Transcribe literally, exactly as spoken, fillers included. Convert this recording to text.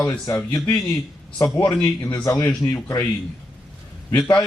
В єдиній, соборній і незалежній Україні. Вітаю.